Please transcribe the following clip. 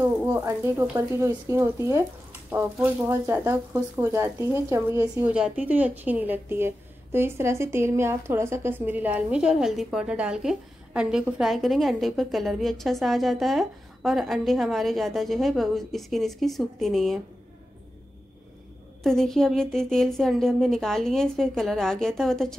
तो वो अंडे के ऊपर की जो स्किन होती है वो बहुत ज़्यादा खुश्क हो जाती है, चमड़ी ऐसी हो जाती है, तो ये अच्छी नहीं लगती है। तो इस तरह से तेल में आप थोड़ा सा कश्मीरी लाल मिर्च और हल्दी पाउडर डाल के अंडे को फ्राई करेंगे। अंडे पर कलर भी अच्छा सा आ जाता है और अंडे हमारे ज़्यादा जो है स्किन इसकी सूखती नहीं है। तो देखिए अब ये तेल से अंडे हमने निकाल लिए हैं, इस पर कलर आ गया था बहुत अच्छा।